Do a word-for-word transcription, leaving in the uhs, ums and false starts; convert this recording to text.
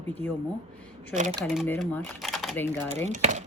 Biliyor mu? Şöyle kalemlerim var. Rengarenk.